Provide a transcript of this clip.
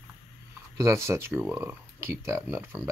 Because that set screw will keep that nut from